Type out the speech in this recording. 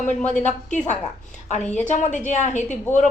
कमेंटमध्ये नक्की सांगा. आणि याच्यामध्ये जे आहे ते बोरं.